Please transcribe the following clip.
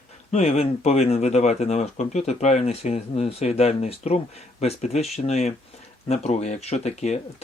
Ну і він повинен видавати на ваш комп'ютер правильний синусоїдальний струм без підвищеної напруги, якщо таке.